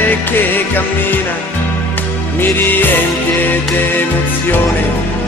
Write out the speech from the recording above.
Che cammina mi riempie d'emozione.